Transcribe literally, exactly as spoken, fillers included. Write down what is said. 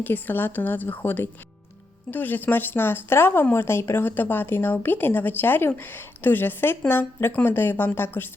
Салат у нас виходить. Дуже смачна страва, можна і приготувати і на обід, і на вечерю. Дуже ситна. Рекомендую вам також.